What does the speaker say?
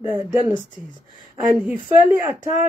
dynasties, and he fairly attacked.